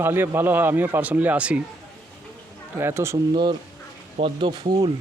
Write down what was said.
ভালো ভালো হয়, আমিও পার্সোনালি আসি। তো এত সুন্দর পদ্ম ফুল।